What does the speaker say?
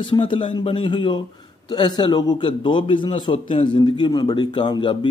किस्मत लाइन बनी हुई हो तो ऐसे लोगों के दो बिजनेस होते हैं, जिंदगी में बड़ी कामयाबी।